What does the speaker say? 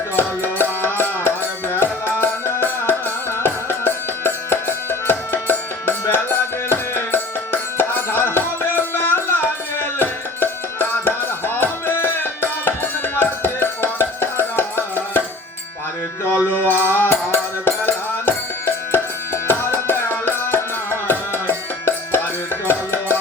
চলো আর বেলা নাই। বেলা গেলে আধার হবে, বেলা গেলে আধার হবে, তখন পাছে কথা। পারে চলো আর বেলা নাই, আর বেলা নাই, পারে চলো।